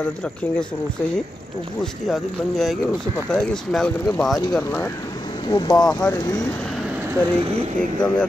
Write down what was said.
आदत रखेंगे शुरू से ही तो वो उसकी आदत बन जाएगी और उसे पता है कि स्मेल करके बाहर ही करना है, वो बाहर ही करेगी एकदम। या।